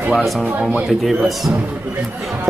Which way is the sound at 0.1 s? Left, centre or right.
Centre.